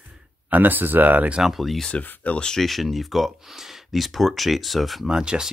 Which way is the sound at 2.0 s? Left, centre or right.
Left.